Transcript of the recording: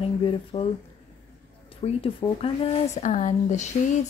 Beautiful 3 to 4 colors and the shades.